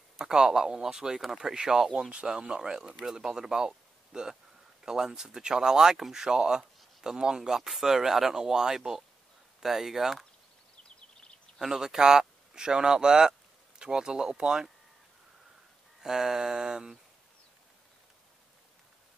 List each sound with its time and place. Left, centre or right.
0.2 s speech: centre
11.6 s speech: centre
16.0 s speech: centre